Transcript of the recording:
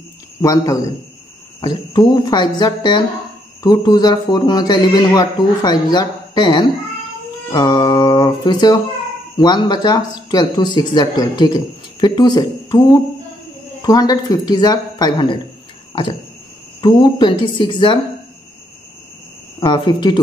1000। अच्छा, 2 5 ज़ा 10, 2 2 ज़ा 4, 1 बचा 11 हुआ, 2 5 ज़ा 10, फिर से 1 बचा 12, 2 6 ज़ा 12, ठीक है। फिर 2 से 2 250 ज़ा 500। अच्छा, 2 26 ज़ा 52।